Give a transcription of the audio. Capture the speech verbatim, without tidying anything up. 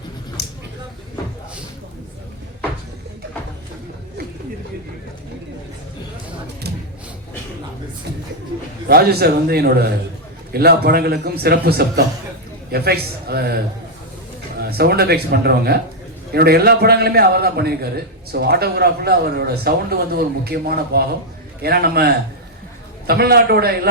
Raju sir வந்து என்னோட எல்லா படங்களுக்கும் சிறப்பு சப்தம் effects, sound effects பண்ணுறவங்க. என்னோட எல்லா படங்களுமே அவர் தான் பண்ணியிருக்காரு. ஸோ ஆட்டோகிராஃபில் அவரோட சவுண்டு வந்து ஒரு முக்கியமான பாகம். ஏன்னா நம்ம தமிழ்நாட்டோட எல்லா.